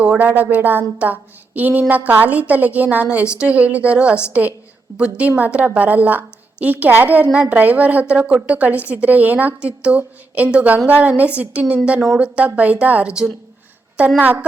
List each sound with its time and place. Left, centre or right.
0.0 s a woman's voice: centre
14.2 s a woman's voice: right